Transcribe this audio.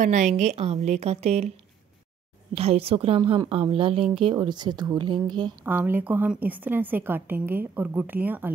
बनाएंगे आंवले का तेल। 250 ग्राम हम आंवला लेंगे और इसे धो लेंगे। आंवले को हम इस तरह से काटेंगे और गुठलियाँ।